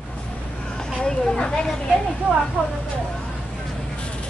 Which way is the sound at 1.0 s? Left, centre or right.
Centre.